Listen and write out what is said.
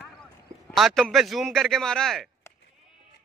आज तुम पे जूम करके मारा है।